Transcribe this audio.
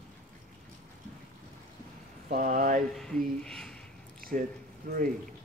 5 beats, sit 3.